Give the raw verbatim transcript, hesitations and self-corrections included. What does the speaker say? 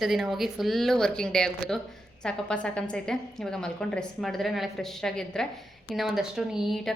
ದಿನ ಹೋಗಿ full working day ಆಗ್ಬಿಡ್ತು. ಸಾಕಪ್ಪ ಸಾಕನ್ಸೈತೆ. ಇವಾಗ ಮಲ್ಕೊಂಡು ರೆಸ್ಟ್ ಮಾಡಿದ್ರೆ, ನಾಳೆ ಫ್ರೆಶ್ ಆಗಿದ್ದರೆ ಇನ್ನೂ ಒಂದಷ್ಟು ನೀಟಾಗಿ.